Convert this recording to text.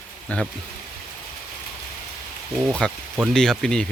นะครับ โอ้ คัก ผลดีครับปีนี้